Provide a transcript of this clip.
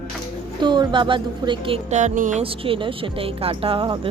তো ওর বাবা দুপুরে কেকটা নিয়ে এসেছিলো, সেটাই কাটা হবে।